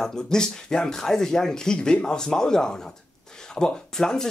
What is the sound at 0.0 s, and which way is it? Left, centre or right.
Speech, centre.